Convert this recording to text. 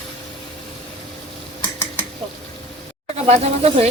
ভাজা ভাজা হয়ে।